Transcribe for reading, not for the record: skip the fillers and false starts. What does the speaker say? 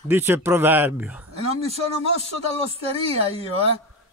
Dice il proverbio. E non mi sono mosso dall'osteria io, eh.